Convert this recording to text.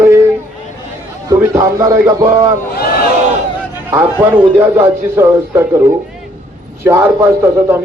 तुम्ही थांबणार आहे का? पण आपण उद्या जायची व्यवस्था करू. 4-5 तासात आम्ही.